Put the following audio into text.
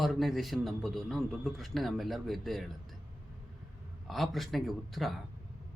Organisation ನಂಬೋದು ಅನ್ನೋ ಒಂದು ದೊಡ್ಡ ಪ್ರಶ್ನೆ ನಮ್ಮೆಲ್ಲರಿಗೂ ಎದ್ದೇ ಹೇಳುತ್ತೆ. ಆ ಪ್ರಶ್ನೆಗೆ ಉತ್ತರ.